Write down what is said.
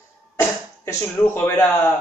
Es un lujo ver a